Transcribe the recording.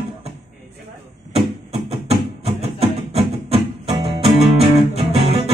Okay, take two. Left side.